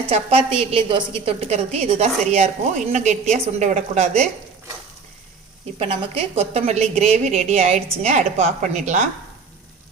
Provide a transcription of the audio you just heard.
சப்பாத்தி, இட்லி, தோசைக்கு தொட்டுக்கிறதுக்கு இதுதான் சரியாக இருக்கும். இன்னும் கெட்டியாக சுண்ட விடக்கூடாது. இப்போ நமக்கு கொத்தமல்லி கிரேவி ரெடி ஆயிடுச்சுங்க. அடுப்பு ஆஃப் பண்ணிடலாம்.